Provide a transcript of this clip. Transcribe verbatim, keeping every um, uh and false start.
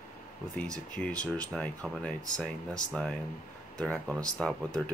With these accusers now coming out saying this now, and they're not gonna stop what they're doing.